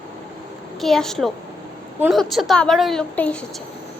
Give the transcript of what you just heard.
কে আসলো? মনে হচ্ছে তো আবার ওই লোকটাই এসেছে।